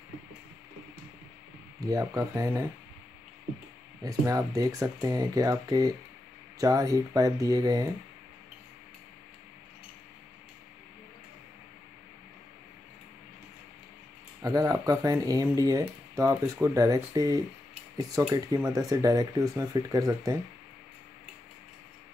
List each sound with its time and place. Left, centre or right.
1.8 s speech: centre
4.0 s speech: centre
14.4 s speech: centre